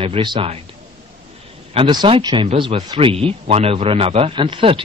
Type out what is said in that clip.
Every side. And the side chambers were 3, one over another, and 30.